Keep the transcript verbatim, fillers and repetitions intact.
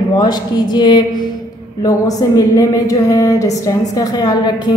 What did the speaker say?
Wash कीजिए, लोगों से मिलने में जो है डिस्टेंस का ख्याल रखें।